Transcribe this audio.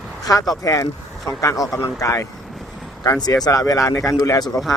ค่าตอบแทนของการออกกำลังกาย การเสียสละเวลาในการดูแลสุขภาพ